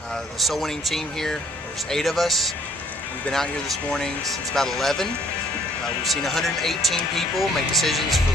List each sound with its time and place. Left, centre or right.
0.4 s speech: centre
3.9 s speech: centre
6.0 s speech: centre